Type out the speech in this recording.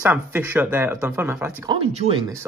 Sam Fisher there of Dunfermline Athletic. I'm enjoying this.